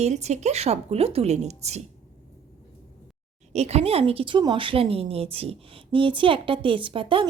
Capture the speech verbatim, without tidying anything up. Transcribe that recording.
তেল ছেঁকে সবগুলো তুলে নিচ্ছি। এখানে আমি কিছু মশলা নিয়ে নিয়েছি। নিয়েছি একটা তেজপাতা।